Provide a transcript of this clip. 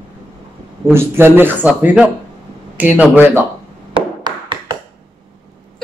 وجدنا اللي خصها فينا كاينه بيضة.